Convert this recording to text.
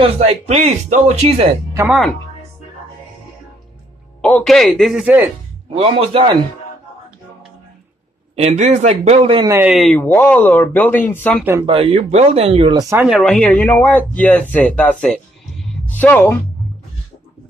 Like, please double cheese it. Come on. Okay, this is it. We're almost done. And this is like building a wall or building something, but you're building your lasagna right here. You know what? Yes, it. That's it. So.